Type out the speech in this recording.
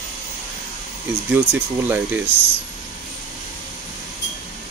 It's beautiful like this.